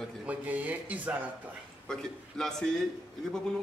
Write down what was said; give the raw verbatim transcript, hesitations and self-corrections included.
Mwen genyen Izarak la. Ok, la c'est, répondez pour nous.